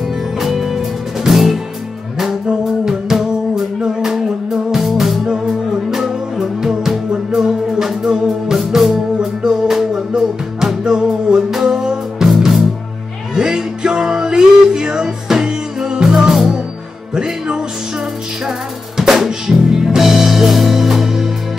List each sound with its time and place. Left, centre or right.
0.4 s music: centre
2.8 s music: centre
4.6 s music: centre
12.3 s music: centre
13.3 s music: centre
18.9 s music: centre